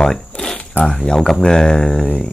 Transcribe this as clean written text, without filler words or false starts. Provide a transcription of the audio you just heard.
啊，有咁嘅。